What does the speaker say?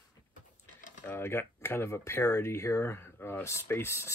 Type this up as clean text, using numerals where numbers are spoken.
I got kind of a parody here, Space